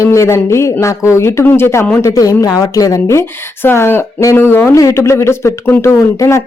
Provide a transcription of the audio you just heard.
ఏం లేదండి, నాకు యూట్యూబ్ నుంచి అయితే అమౌంట్ అయితే ఏం రావట్లేదండి. సో నేను ఓన్లీ యూట్యూబ్లో వీడియోస్ పెట్టుకుంటూ ఉంటే నాకు.